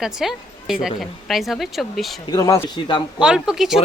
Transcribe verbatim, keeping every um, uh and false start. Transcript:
কাছে। এই দেখেন, প্রাইস হবে চব্বিশশো। এগুলো মাল বেশি দাম কম। অল্প কিছু।